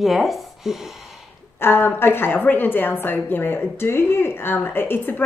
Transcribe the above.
Yes. Okay, I've written it down, so you know, do you, it's a